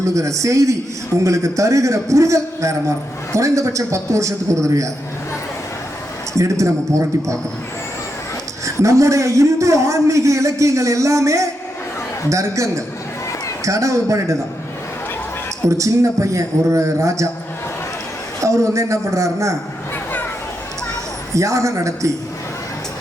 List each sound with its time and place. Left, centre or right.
0.0 s a man's voice: right
6.3 s a man's voice: right
8.6 s a man's voice: right
15.6 s a man's voice: right
18.3 s a man's voice: right
21.3 s a man's voice: right